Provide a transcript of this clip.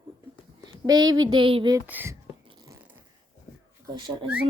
Baby David. Arkadaşlar ezan.